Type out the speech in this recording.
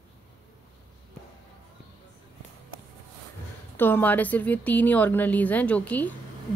तो हमारे सिर्फ ये तीन ही ऑर्गेनलीज हैं जो कि